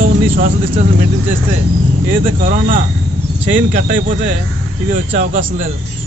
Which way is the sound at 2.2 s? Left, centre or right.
Right.